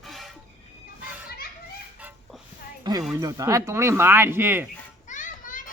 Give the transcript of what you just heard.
એ ઓઈલો તા. આ તુણી માર છે.